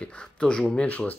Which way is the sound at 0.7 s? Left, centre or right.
Left.